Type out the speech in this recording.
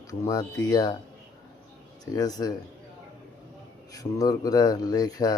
ধুমা দিয়া, ঠিক আছে, সুন্দর করে লেখা।